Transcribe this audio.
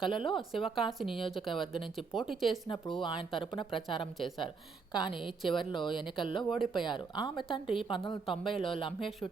శివకాశి నియోజకవర్గం నుంచి పోటీ చేసినప్పుడు ఆయన తరపున ప్రచారం చేశారు. కానీ చివరిలో ఎన్నికల్లో ఓడిపోయారు. ఆమె తండ్రి 1990లో లంహే.